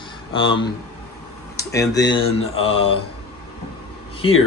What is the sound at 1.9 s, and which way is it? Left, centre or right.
Mantra, centre.